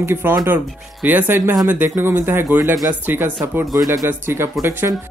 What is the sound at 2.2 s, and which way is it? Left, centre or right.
Speech, right.